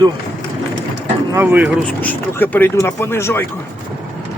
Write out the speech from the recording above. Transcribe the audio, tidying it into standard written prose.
На вигрузку. Ще трохи перейду на понижайку.